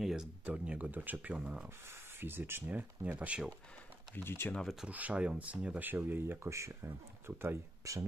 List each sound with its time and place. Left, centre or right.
0.0 s speech: centre
0.5 s speech: centre
1.9 s speech: right
4.1 s speech: left
4.8 s speech: right